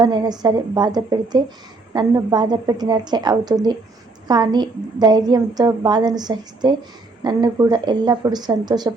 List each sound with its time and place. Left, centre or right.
0.0 s a woman's voice: centre